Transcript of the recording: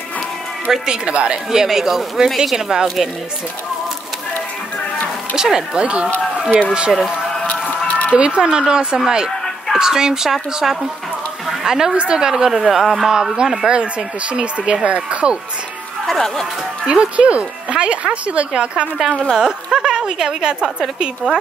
We're thinking about it. Yeah, we may go. We're thinking about getting these two. We should have buggy. Yeah, we should have. Do we plan on doing some like extreme shopping? I know we still got to go to the mall. We're going to Burlington because she needs to get her a coat. How do I look? You look cute. How she look, y'all? Comment down below. We got to talk to the people. How